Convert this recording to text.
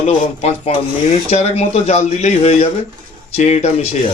5 minute চারেক মতো জাল দিলেই হয়ে যাবে, চিনিটা মিশে যাবে।